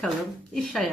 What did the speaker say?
Bakalım iş hayatı.